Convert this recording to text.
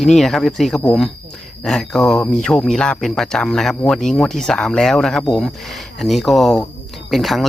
ที่นี่นะครับ FC ครับผม นะฮะก็มีโชคมีลาภเป็นประจำนะครับ งวดนี้งวดที่ 3 แล้วนะครับผม อันนี้ก็เป็นครั้ง